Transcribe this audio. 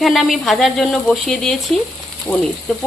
এখানে আমি ভাজার জন্য বসিয়ে দিয়েছি পনির। তো।